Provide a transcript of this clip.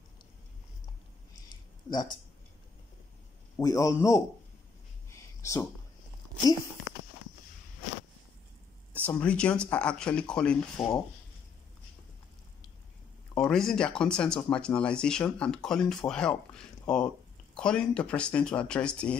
That we all know. So, if some regions are actually calling for or raising their concerns of marginalization and calling for help or calling the president to address the